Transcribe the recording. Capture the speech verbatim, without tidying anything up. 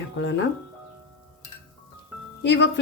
ಹಾಕೊಳ್ಳೋಣ. ಇವಾಗ.